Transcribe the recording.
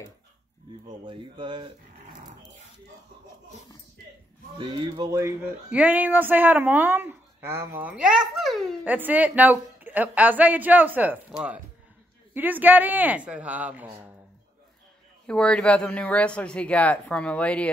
You believe that? Do you believe it? You ain't even gonna say hi to Mom? Hi, Mom. Yeah. That's it? No, Isaiah Joseph. What? You just got in. He said hi, Mom. He worried about the new wrestlers he got from a lady.